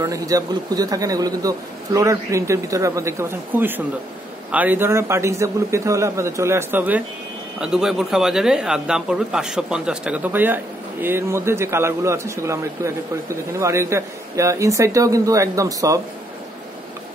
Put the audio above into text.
ধরনের হিজাবগুলো খুঁজে থাকেন, এগুলো কিন্তু ফ্লোরাল প্রিন্টের ভিতরে আপনারা দেখতে পাচ্ছেন, খুবই সুন্দর। আর এই ধরনের পার্টি হিজাবগুলো পেতে হলে আপনাদের চলে আসতে হবে দুবাই বোরখা বাজারে, আর দাম পড়বে 550 টাকা। তো ভাইয়া এর মধ্যে যে কালারগুলো আছে সেগুলো আমরা একটু এক এক করে একটু দেখে নেব। আর এটা ইনসাইডটাও কিন্তু একদম সফট।